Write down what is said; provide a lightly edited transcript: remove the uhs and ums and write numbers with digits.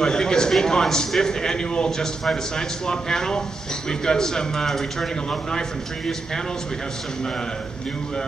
I think it's FEEcon's 5th annual Justify the Science Flaw panel. We've got some returning alumni from previous panels. We have some new